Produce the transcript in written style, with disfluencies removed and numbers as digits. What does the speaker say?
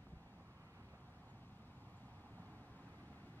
(no speech)